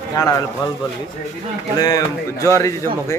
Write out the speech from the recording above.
କାଣା ବୋଲେ ଭଲ୍ ଭଲ୍ ବି। ବୋଲେ ଜର୍ ହେଇଯାଇଛେ ମକେ।